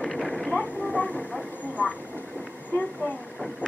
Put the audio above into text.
東のラインの次は終点。